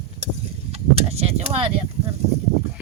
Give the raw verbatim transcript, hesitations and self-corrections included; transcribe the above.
कशाच्या वाऱ्यात करते.